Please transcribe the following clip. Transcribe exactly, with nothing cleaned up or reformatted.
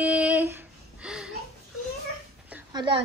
Hala.